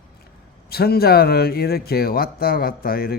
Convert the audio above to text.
천자를 이렇게 왔다 갔다 이렇게.